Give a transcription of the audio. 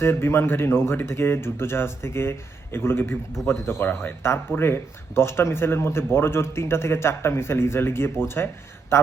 বিমান ঘাঁটি, নৌঘাঁটি থেকে, যুদ্ধজাহাজ থেকে এগুলোকে ভূপাতিত করা হয়। তারপরে 10টা মিসাইলের মধ্যে বড় জোর 3টা থেকে 4টা মিসাইল ইসরায়েলে গিয়ে পৌঁছায়। তার